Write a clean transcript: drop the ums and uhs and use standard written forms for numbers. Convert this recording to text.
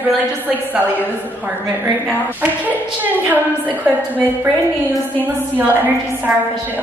Really just like sell you this apartment right now. Our kitchen comes equipped with brand new stainless steel Energy Star efficient.